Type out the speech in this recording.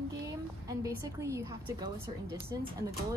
Game, and basically you have to go a certain distance, and the goal